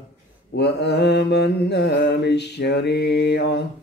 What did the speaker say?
وآمنا بالشريعة.